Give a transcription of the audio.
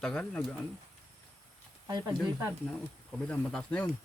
Tagal, nag ano. Palipad-lipad. Na, oh, kabila, mataas na yun.